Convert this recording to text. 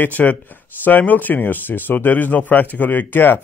Simultaneously, so there is no practically a gap.